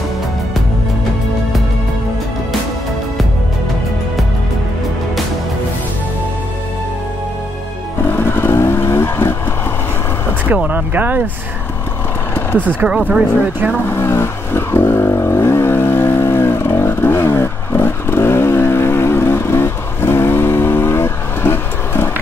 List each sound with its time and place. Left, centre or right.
8.2 s vehicle: left
10.5 s speech: right
12.5 s speech: centre
13.9 s vehicle: left